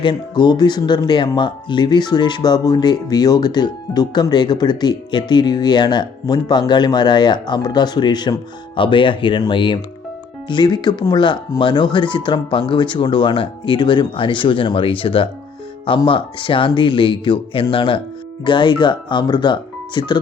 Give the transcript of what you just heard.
ഗോപി സുന്ദറിന്റെ അമ്മ ലിവി സുരേഷ് ബാബുവിന്റെ വിയോഗത്തിൽ ദുഃഖം രേഖപ്പെടുത്തി എത്തിയിരിക്കുകയാണ് മുൻ പങ്കാളിമാരായ അമൃത സുരേഷും അഭയ ഹിരൺമയിയും. ലിവിക്കൊപ്പമുള്ള മനോഹര ചിത്രം പങ്കുവച്ചുകൊണ്ടുമാണ് ഇരുവരും അനുശോചനമറിയിച്ചത്. അമ്മ ശാന്തിയിൽ ലയിക്കൂ എന്നാണ് ഗായിക അമൃത ചിത്രത്തിൽ.